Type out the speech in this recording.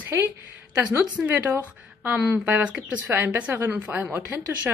Hey, das nutzen wir doch, weil was gibt es für einen besseren und vor allem authentischen